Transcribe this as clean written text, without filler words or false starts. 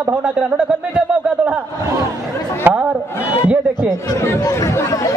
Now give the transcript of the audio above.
भावना करा नोडे खन मीटे मौका दोड़ा। और ये देखिए।